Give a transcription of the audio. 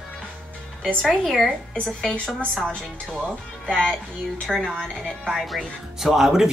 This right here is a facial massaging tool that you turn on and it vibrates. So I would have